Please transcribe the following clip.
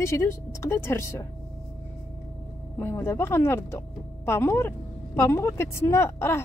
يدوز، تقدر تهرسوه. المهم دابا غنردو بأمور كتسنى راه.